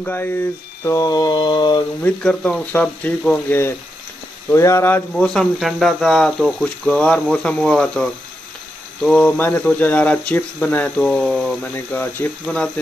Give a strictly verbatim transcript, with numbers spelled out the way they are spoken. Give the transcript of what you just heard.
Guys, तो उम्मीद करता हूँ सब ठीक होंगे। तो यार आज मौसम ठंडा था तो खुशगवार मौसम हुआ तो तो मैंने सोचा यार आज चिप्स बनाए, तो मैंने कहा चिप्स बनाते।